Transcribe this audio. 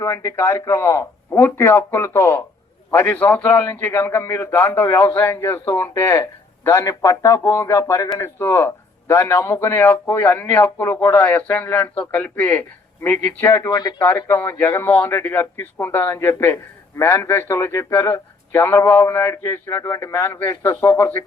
కార్యక్రమం పూర్తి హక్కులతో 10 సంవత్సరాల నుంచి కనుక మీరు దాంట్లో వ్యవసాయం చేస్తూ ఉంటే దాన్ని పట్టా భూమిగా పరిగణిస్తూ దాన్ని అమ్ముకునే హక్కు, అన్ని హక్కులు కూడా ఎస్ఎన్ ల్యాండ్ తో కలిపి మీకు ఇచ్చేటువంటి కార్యక్రమం జగన్మోహన్ రెడ్డి గారు తీసుకుంటానని చెప్పి మేనిఫెస్టోలో చెప్పారు. చంద్రబాబు నాయుడు చేసినటువంటి మేనిఫెస్టో సూపర్ 6.